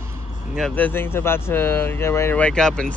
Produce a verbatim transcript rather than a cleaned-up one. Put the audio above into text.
Yeah, this thing's about to get ready to wake up and.